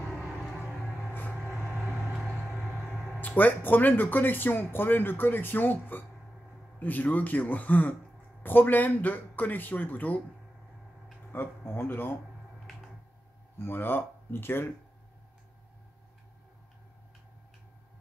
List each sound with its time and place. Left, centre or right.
2.6 s a sound: centre
3.2 s speech: left
11.3 s speech: left
13.6 s speech: left